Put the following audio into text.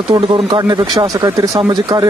तोंड करून काढण्यापेक्षा असं काहीतरी सामाजिक कार्य.